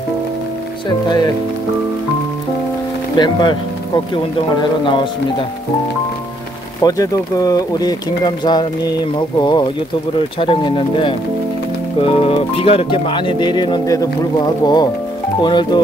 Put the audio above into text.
센터에 맨발 걷기 운동을 하러 나왔습니다. 어제도 그 우리 김감사님하고 유튜브를 촬영했는데 그 비가 이렇게 많이 내리는데도 불구하고 오늘도.